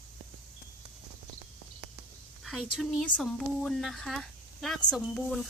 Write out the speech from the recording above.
ไผ่ชุดนี้สมบูรณ์นะคะ รากสมบูรณ์